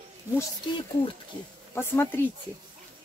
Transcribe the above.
Мужские куртки. Посмотрите.